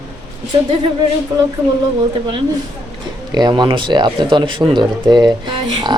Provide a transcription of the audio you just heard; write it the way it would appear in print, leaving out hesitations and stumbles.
14 ফেব্রুয়ারি উপলক্ষে বললেও বলতে পারেন। মানুষ, আপনি তো অনেক সুন্দর, তে।